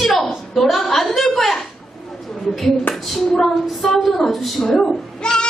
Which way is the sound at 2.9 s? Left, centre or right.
Centre.